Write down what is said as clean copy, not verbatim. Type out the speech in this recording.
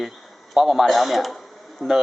ป๊อปออกมาแล้วเนี่ย